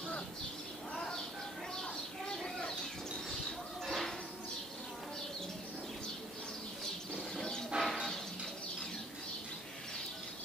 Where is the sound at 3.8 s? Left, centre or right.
Centre.